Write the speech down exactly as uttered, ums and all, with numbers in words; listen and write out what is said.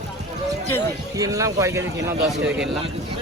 KG? কিনলাম, কয় KG কিনলাম? দশ কেজি কিনলাম।